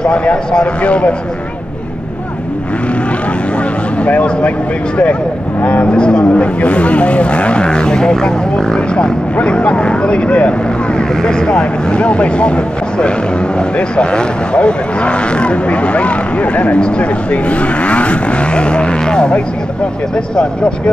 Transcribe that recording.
Trying the outside of Gilbert. Fails to make the move stick, and this time I think Gilbert may have. They go back towards the finish line, running back into the lead here. But this time it's the Millbase Honda. And this, I think, at the moment, could be the race of the year in MX2. It's been car racing at the front here. This time Josh Gilbert.